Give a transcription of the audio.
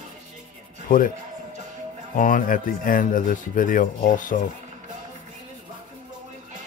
put it on at the end of this video also.